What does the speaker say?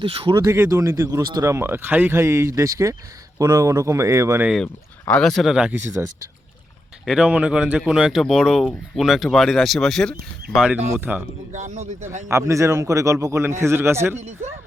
শুরু থেকেই দুর্নীতিগ্রস্তরা খাই খাই এই দেশকে কোনো রকম মানে আগাছাটা রাখিছে জাস্ট। এটাও মনে করেন যে কোনো একটা বড় কোনো একটা বাড়ির আশেপাশের বাড়ির মুথা। আপনি যেরকম করে গল্প করলেন খেজুর গাছের।